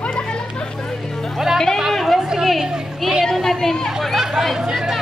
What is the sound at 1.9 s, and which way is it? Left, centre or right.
Chatter, centre.